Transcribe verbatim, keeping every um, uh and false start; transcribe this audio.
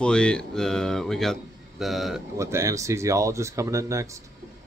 Hopefully, the we got the what the anesthesiologist coming in next.